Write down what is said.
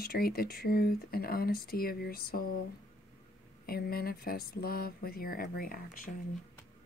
Demonstrate the truth and honesty of your soul and manifest love with your every action.